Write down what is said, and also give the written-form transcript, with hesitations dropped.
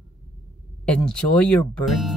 Enjoy your birthday.